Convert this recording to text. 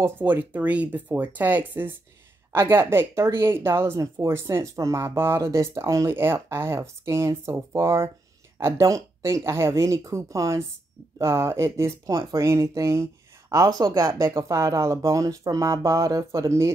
$4.43 before taxes. I got back $38.04 from Ibotta. That's the only app I have scanned so far. I don't think I have any coupons at this point for anything. I also got back a $5 bonus from Ibotta for the